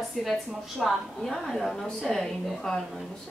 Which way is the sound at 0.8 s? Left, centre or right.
Centre.